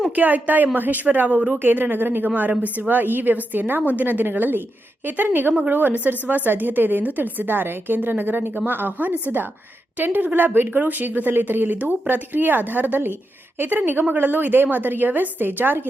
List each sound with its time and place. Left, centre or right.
0.2 s a woman's voice: right
1.6 s a woman's voice: right